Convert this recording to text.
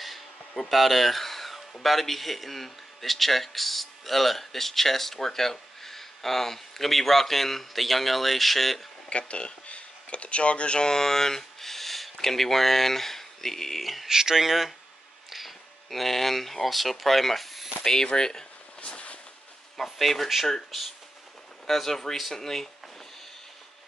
We're about to be hitting this chest workout. Gonna be rocking the Young LA shit. Got the joggers on. Gonna be wearing the stringer, and then also probably my favorite shirts as of recently.